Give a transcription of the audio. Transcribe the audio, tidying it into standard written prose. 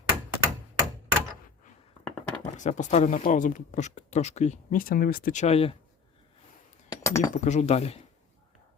Зараз я поставлю на паузу, тут трошки місця не вистачає. І покажу далі.